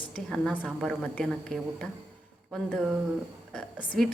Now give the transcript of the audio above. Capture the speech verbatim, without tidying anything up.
ಅಷ್ಟೇ, ಅನ್ನ ಸಾಂಬಾರು ಮಧ್ಯಾಹ್ನಕ್ಕೆ ಊಟ. ಒಂದು ಸ್ವೀಟ್.